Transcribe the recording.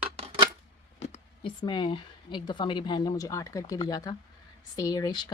इसमें एक दफ़ा मेरी बहन ने मुझे आर्ट करके दिया था सेरिश का।